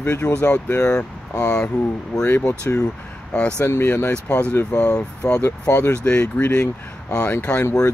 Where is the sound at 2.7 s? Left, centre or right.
Left.